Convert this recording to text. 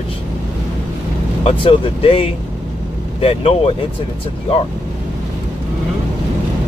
Until the day that Noah entered into the ark. Mm-hmm.